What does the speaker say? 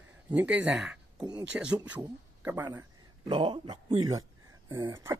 Những cái già cũng sẽ rụng xuống các bạn ạ. Đó là quy luật phát.